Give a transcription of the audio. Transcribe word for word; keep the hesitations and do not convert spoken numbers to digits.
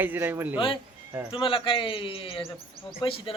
नाही म्हणले. होय? हा. तुम्हाला काय याचं प- पैसे देणार.